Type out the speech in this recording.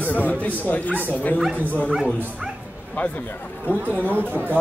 Pritiska i sa velikim zadovoljstvom. U trenutku.